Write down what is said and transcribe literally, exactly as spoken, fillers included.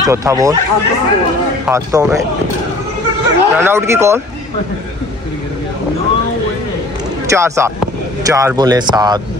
चौथा बॉल हाथों में, रन आउट की कॉल। चार सात, चार बोले सात।